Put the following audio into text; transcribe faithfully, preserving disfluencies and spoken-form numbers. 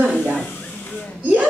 Variable. Il y a